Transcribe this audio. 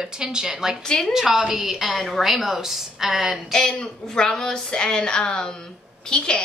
Tension, like Xavi and Ramos and Ramos and Piqué.